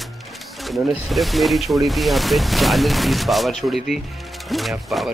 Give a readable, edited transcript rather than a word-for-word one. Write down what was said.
इन्होंने सिर्फ मेरी छोड़ी थी यहाँ पे 40-20 पावर छोड़ी थी। यहाँ पावर।